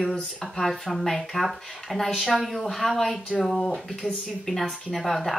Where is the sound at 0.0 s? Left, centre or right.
Centre.